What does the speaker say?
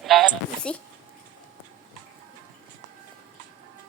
ดูสิ